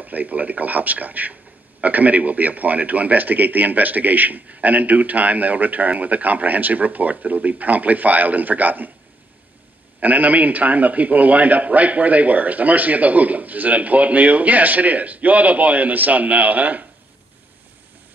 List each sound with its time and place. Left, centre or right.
0.0 s a man's voice: right
9.9 s a man's voice: right